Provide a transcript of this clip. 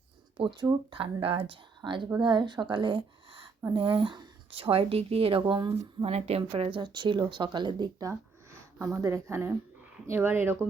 প্রচুর ঠান্ডা আজ। আজ বোধহয় সকালে মানে 6 ডিগ্রি এরকম মানে টেম্পারেচার ছিল সকালের দিকটা আমাদের এখানে। এবার এরকম।